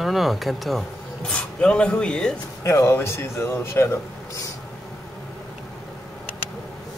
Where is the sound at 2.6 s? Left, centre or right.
Left.